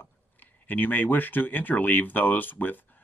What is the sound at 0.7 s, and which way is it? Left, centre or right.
Speech, left.